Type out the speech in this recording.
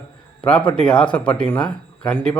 ப்ராப்பர்ட்டிக்கு ஆசைப்பட்டீங்கன்னா கண்டிப்பாக.